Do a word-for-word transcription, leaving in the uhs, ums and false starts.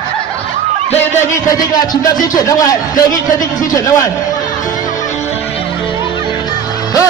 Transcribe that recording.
Đề, đề nghị thầy Thịnh là chúng ta di chuyển ra ngoài. Đề nghị thầy Thịnh di chuyển ra ngoài. Rồi.